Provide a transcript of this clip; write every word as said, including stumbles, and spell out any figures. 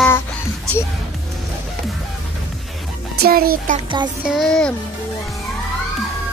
Ceritakan semua.